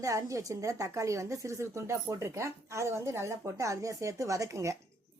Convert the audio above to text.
அரிஞ்சு வச்சிருந்த தக்காளி வந்து சிறு சிறு துண்டாக போட்டிருக்கேன். அதை வந்து நல்லா போட்டு அதிலே சேர்த்து வதக்குங்க.